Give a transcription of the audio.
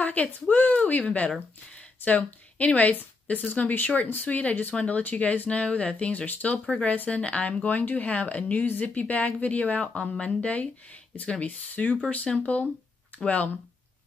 Pockets. Woo! Even better. So anyways, this is going to be short and sweet. I just wanted to let you guys know that things are still progressing. I'm going to have a new Zippy bag video out on Monday. It's going to be super simple. Well,